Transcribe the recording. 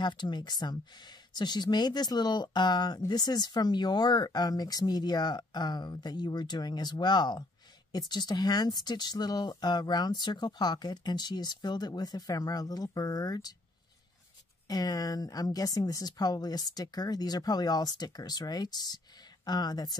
Have to make some. So she's made this little, this is from your mixed media that you were doing as well. It's just a hand-stitched little round circle pocket, and she has filled it with ephemera, a little bird. And I'm guessing this is probably a sticker. These are probably all stickers, right? That